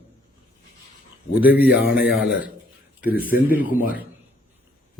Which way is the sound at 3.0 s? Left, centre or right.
Left.